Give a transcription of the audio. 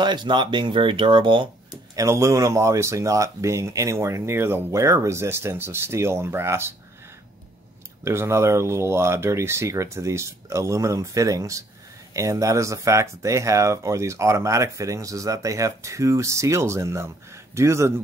Besides not being very durable, and aluminum obviously not being anywhere near the wear resistance of steel and brass, there's another little dirty secret to these aluminum fittings, and that is the fact that they have, or these automatic fittings, is that they have two seals in them. Due to the